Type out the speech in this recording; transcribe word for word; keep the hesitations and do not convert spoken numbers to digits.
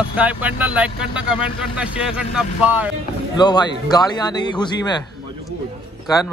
Subscribe करना, like करना, comment करना, शेयर करना। बाय। लो भाई गाड़ी आने की खुशी में करण।